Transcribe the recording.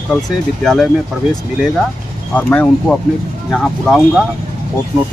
कल से विद्यालय में प्रवेश मिलेगा और मैं उनको अपने यहाँ बुलाऊंगा। Court notice.